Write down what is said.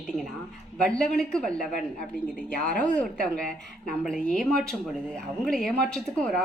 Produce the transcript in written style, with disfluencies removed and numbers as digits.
கேட்டிங்கன்னா வல்லவனுக்கு வல்லவன் அப்படிங்குது. யாராவது ஒருத்தவங்க நம்மளை ஏமாற்றும் பொழுது அவங்கள ஏமாற்றத்துக்கும் ஒரு